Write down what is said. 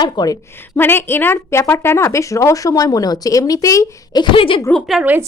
করেন। মানে এনার ব্যাপারটা না বেশ রহস্যময় মনে হচ্ছে। এমনিতেই এখানে যে গ্রুপটা রয়েছে।